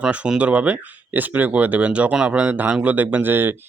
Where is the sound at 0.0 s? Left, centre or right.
Centre.